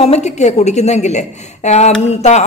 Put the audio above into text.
ചുമക്കൊക്കെ കുടിക്കുന്നെങ്കിൽ.